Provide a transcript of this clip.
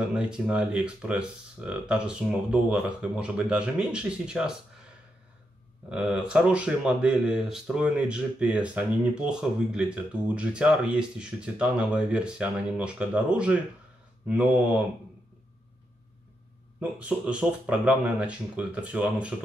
Найти на AliExpress, та же сумма в долларах и, может быть, даже меньше сейчас. Хорошие модели, встроенный GPS, они неплохо выглядят. У GTR есть еще титановая версия, она немножко дороже, но, ну, софт, программная начинка, это все, оно все.